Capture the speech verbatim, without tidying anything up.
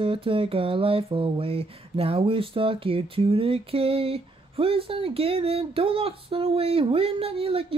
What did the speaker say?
Took our life away. Now we're stuck here to decay. Prison again and don't lock us away. We're not like you.